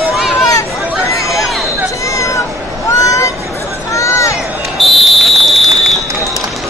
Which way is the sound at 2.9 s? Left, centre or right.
Left.